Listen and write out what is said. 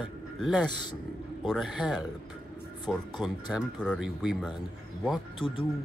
Lesson or a help for contemporary women what to do.